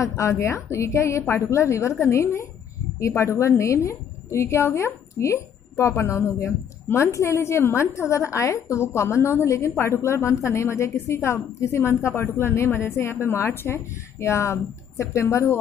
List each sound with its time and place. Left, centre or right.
0.0 s a woman's voice: left